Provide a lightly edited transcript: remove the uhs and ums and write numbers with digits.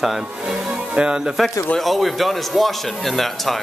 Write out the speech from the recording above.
Time. And effectively all we've done is wash it in that time.